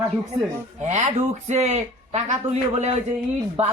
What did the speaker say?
ঢুকছে? হ্যাঁ ঢুকছে, টাকা তুলিয়ে বলে ওই যে ইট।